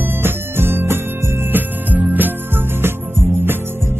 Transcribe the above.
(no speech)